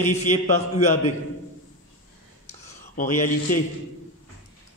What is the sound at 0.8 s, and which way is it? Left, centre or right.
Speech, centre.